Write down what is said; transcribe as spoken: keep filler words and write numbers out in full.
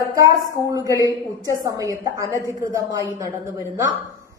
സർക്കാർ സ്കൂളുകളിൽ ഉച്ചസമയത്ത് അനധികൃതമായി നടന്നുവരുന്ന.